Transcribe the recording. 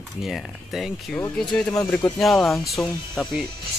Thank you. Oke cuy, teman berikutnya langsung, tapi.